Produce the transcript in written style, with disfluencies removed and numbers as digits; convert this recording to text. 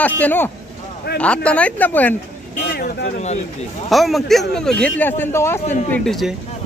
असते ना हो. आता नाहीत ना पण. हो, मग तेच म्हणतो, घेतले असते ना तेव्हा असते ना पेटीचे.